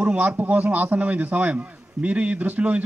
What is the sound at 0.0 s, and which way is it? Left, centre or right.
A man's voice, right.